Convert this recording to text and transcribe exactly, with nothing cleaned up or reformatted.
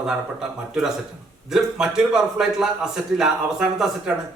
പ്രധാനപ്പെട്ട മറ്റൊരു അസറ്റാണ്. ഇതിൽ മറ്റൊരു പവർഫുൾ ആയിട്ടുള്ള അസറ്റ് അവസാനത്തെ അസറ്റാണ്.